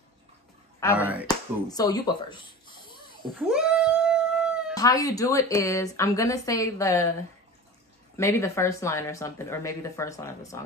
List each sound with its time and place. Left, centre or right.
0.9 s speech: centre
1.2 s speech: centre
3.2 s cat: centre
4.7 s speech: centre
8.2 s speech: centre